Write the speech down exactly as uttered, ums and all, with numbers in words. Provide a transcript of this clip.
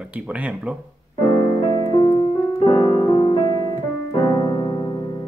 Aquí, por ejemplo.